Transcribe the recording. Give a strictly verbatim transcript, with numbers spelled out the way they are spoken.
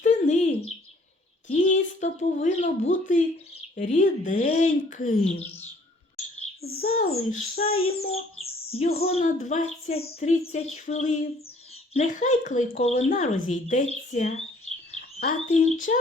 Густини. Тісто повинно бути ріденьким. Залишаємо його на двадцять-тридцять хвилин. Нехай клейковина розійдеться. А тим часом